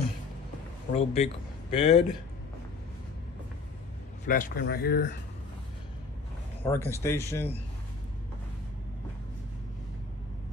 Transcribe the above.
Robic bed. Flash screen right here. Working station.